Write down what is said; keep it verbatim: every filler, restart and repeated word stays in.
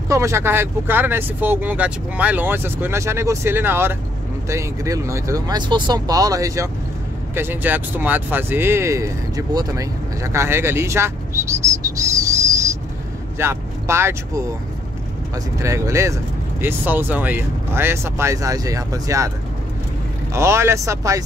Como eu já carrego pro cara, né? Se for algum lugar tipo mais longe, essas coisas, nós já negocia ali na hora. Não tem grilo não, entendeu? Mas se for São Paulo, a região que a gente já é acostumado a fazer, de boa também. Já carrega ali e já... Já parte pro... as entregas, beleza? Esse solzão aí. Olha essa paisagem aí, rapaziada. Olha essa paisagem.